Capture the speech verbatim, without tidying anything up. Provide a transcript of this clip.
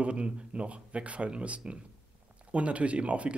Hürden noch wegfallen müssten. Und natürlich eben auch, wie